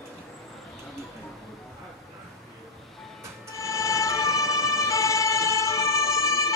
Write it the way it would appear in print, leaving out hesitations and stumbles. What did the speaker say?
(no speech)